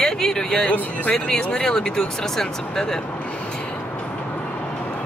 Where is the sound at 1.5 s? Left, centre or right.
Centre.